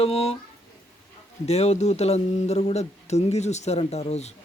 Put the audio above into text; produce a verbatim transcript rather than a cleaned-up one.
దేవదూతలందరూ కూడా తొంగి చూస్తారంట ఆ రోజు.